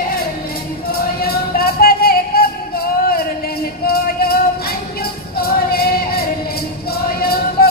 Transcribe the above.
Arlen koyom. Tapale ko gigor len koyom. Anyuk kore arlen koyom.